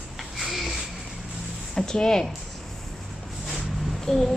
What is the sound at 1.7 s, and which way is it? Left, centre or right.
Speech, centre.